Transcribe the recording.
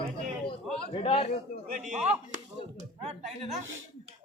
Raider.